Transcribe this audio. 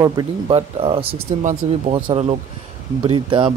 Breeding, but 16 month से भी बहुत सारा लोग ब्रीड।